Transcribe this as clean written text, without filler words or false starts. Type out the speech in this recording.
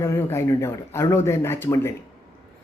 ఒక ఆయన ఉండేవాడు, అరుణోదయ నాట్యమండలి అని.